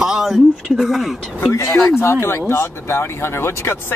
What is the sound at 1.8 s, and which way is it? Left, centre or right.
Speech, left.